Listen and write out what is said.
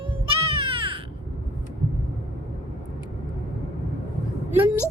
Mummy.